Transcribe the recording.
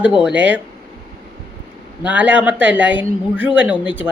അതുപോലെ നാലാമത്തെ ലൈൻ മുഴുവൻ ഒന്നിച്ച്.